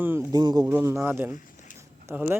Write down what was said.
ডিঙ্গোব্রন না দেন তাহলে।